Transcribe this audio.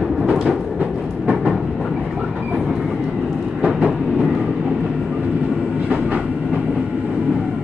(no speech)